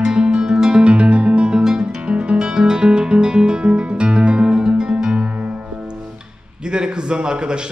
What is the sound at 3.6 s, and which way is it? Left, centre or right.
Music, right.